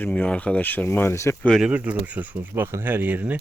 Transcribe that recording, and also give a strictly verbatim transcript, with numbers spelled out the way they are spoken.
Arkadaşlar, maalesef böyle bir durum söz konusu. Bakın her yerini.